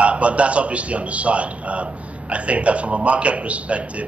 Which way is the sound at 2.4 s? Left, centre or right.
Right.